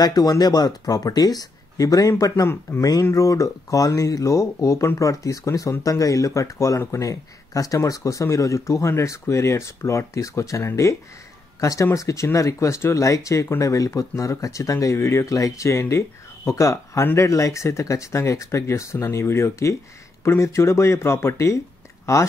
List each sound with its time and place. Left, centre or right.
0.0 s speech: left